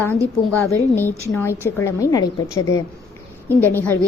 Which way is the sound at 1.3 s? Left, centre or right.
Centre.